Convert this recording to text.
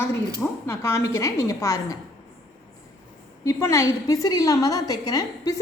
மாதிரி இருக்கும். நான் காமிக்கிறேன், நீங்கள் பாருங்கள். இப்போ நான் இது பிசிறு இல்லாமல் தான் தைக்கிறேன். பிசிறு.